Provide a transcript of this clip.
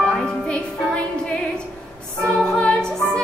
Why do they find it so hard to say?